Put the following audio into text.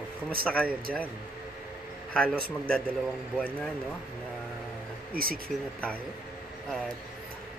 Kumusta kayo dyan? Halos magdadalawang buwan na, no, na ECQ na tayo. At